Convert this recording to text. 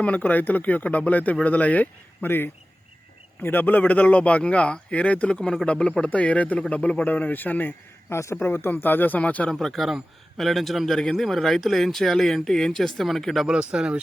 మనకు రైతులకు యొక్క డబ్బులు అయితే విడుదలయ్యాయి. మరి ఈ డబ్బుల విడుదలలో భాగంగా ఏ రైతులకు మనకు డబ్బులు పడతాయి, ఏ రైతులకు డబ్బులు పడవనే విషయాన్ని రాష్ట్ర ప్రభుత్వం తాజా సమాచారం ప్రకారం వెల్లడించడం జరిగింది. మరి రైతులు ఏం చేయాలి, ఏంటి, ఏం చేస్తే మనకి డబ్బులు వస్తాయనే